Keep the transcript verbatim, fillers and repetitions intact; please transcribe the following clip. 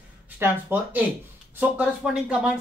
stands for A. So corresponding commands.